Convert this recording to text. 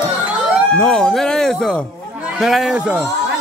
No, no era eso. No era eso.